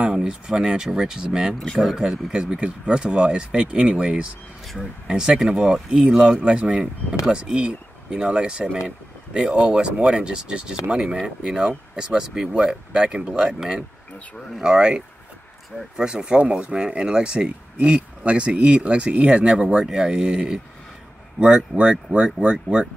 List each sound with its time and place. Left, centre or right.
0.0 s speech: centre